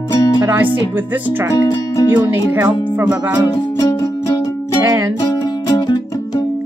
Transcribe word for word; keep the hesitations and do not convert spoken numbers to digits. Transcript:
But I said, with this truck, you'll need help from above. And